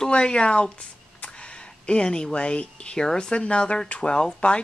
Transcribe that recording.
Layouts. Anyway, here's another 12 by